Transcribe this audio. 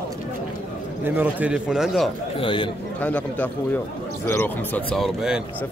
Numéro téléphone عندها؟ كاين. شحال الرقم تاع خويا؟ 0549.